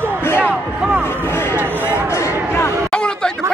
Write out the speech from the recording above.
Yeah, come on. I want to thank the